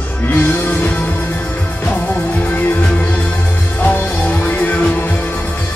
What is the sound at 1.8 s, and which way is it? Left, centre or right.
Music, left.